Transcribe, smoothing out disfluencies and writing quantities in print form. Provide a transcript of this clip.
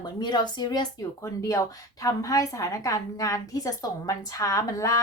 เหมือนมีเราซีเรียสอยู่คนเดียวทำให้สถานการณ์งานที่จะส่งมันช้ามันล่า